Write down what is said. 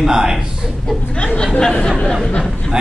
Nice.